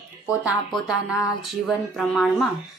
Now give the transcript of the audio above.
પોતાના જીવન પ્રમાણમાં.